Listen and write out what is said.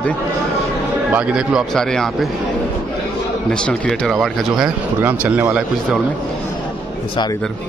दें। बाकी देख लो आप सारे यहाँ पे national creator award का जो है प्रोग्राम चलने वाला है कुछ देर में। ये सारे इधर।